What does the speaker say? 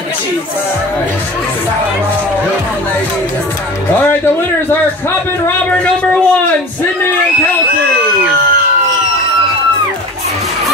All right, the winners are Cop and Robber number 1, Sydney and Kelsey.